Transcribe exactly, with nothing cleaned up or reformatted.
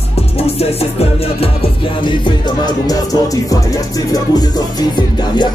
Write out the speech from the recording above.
Mój sen się spełnia, dla was gram i wydam album na Spotify. Jak cyfra pójdzie, to w dam. Jak